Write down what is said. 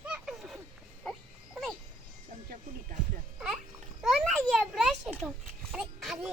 चमचा कुणी टाकला? तो नाही, ब्रश येतो. अरे अरे.